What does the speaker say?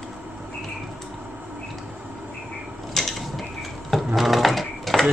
然后。